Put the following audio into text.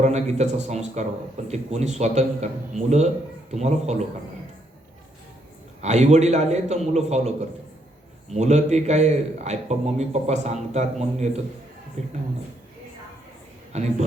पोरांना गीताचा संस्कार व्हावा, पण ते कोणी स्वतः करणार. मुलं तुम्हाला फॉलो करणार. आई वडील आले तर मुलं फॉलो करतात. मुलं ते काय आई मम्मी पप्पा सांगतात म्हणून येतात, भेट नाही होणार. आणि.